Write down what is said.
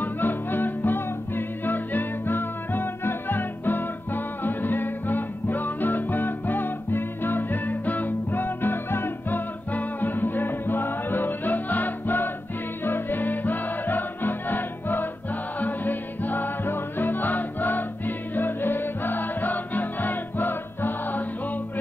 Los pastorcillos llegaron hasta el portal, llegaron los pastorcillos, llegaron hasta el portal, llegaron los pastorcillos, llegaron hasta el portal, llegaron los pastorcillos, llegaron hasta el portal. Sobre